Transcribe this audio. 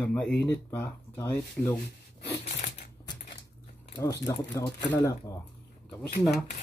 Mainit pa, tsaka itlog. Tapos dakot-dakot ka na lang. Oh. Tapos na.